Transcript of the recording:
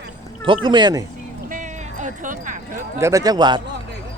ทกคือแม่นี่ แม่เออเทิร์กค่ะเทิร์ก อยากได้จักบาท